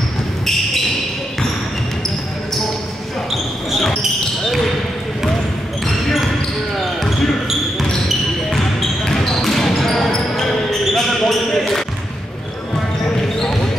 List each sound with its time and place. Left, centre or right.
3.7 s basketball bounce: centre
6.8 s basketball bounce: centre
9.0 s basketball bounce: centre